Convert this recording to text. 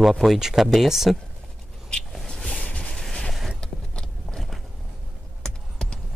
O apoio de cabeça.